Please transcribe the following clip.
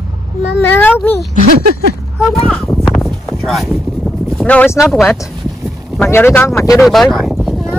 Mama, help me. Hold that. Try. No, it's not wet. Mặc vô đi con, mặc vô đi bơi. Try.